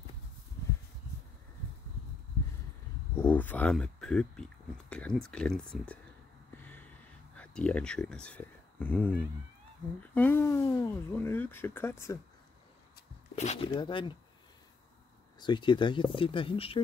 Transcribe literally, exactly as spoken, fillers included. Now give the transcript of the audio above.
Oh, warme Pöpi und ganz glänzend. Hat die ein schönes Fell. Mm. Oh, so eine hübsche Katze. Soll ich dir da dein, soll ich dir da jetzt den da hinstellen?